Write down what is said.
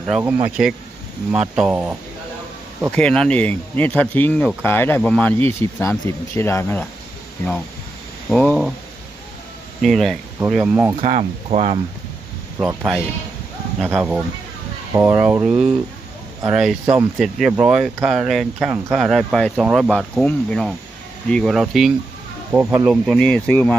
เราก็มาเช็คมาต่อ ก็แค่นั้นเอง นี่ถ้าทิ้งก็ขายได้ประมาณ20-30เสียดายไหมล่ะพี่น้อง โอ้ นี่แหละเขาเรียกมองข้ามความ ปลอดภัย นะครับผม พอเรารื้อ อะไรซ่อมเสร็จเรียบร้อย ค่าแรงช่างค่าอะไรไป200 บาทคุ้มพี่น้อง ดีกว่าเราทิ้งเพราะพัดลมตัวนี้ซื้อมา